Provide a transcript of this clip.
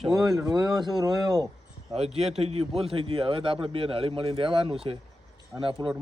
બોલ, રોયો શું રોયો? હવે જે થઈ ગયું ભૂલ થઈ ગઈ. હવે તો આપણે બેન હળી મળીને રહેવાનું છે અને આ પ્લોટ.